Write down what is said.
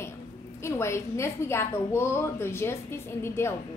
Anyways, next we got the World, the Justice, and the Devil.